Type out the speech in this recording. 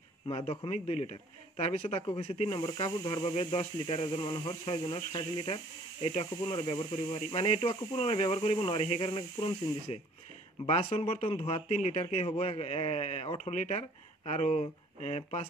দশমিক 2 লিটাৰ। তাৰপিছত আকৌ কৈছে 3 নম্বৰ, কাপোৰ ধোৱাৰ বাবে 10 লিটাৰ এজন মানুহৰ, ছয়জনৰ 60 লিটাৰ। এইটো আকৌ পুনৰ ব্যৱহাৰ কৰিব পাৰি, মানে এইটো আকৌ পুনৰাই ব্যৱহাৰ কৰিব নোৱাৰি, সেইকাৰণে পূৰণ চিন দিছে। বাচন বৰ্তন ধোৱাত 3 লিটাৰকৈ হ'ব 18 লিটাৰ আৰু 5।